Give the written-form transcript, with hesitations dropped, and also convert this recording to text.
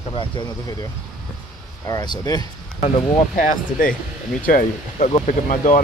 Come back to another video. All right, so they're on the warpath today. Let me tell you, I go pick up my daughter.